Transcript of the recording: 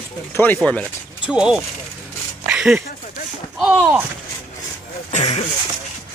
24 minutes. Too old. Oh!